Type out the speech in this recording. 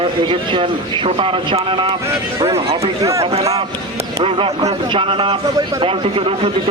এগেচ্ছেন, শোটার জানে না গোল হবে কি হবে না, গোলরক্ষক জানে না, বলটিকে রুখে দিতে।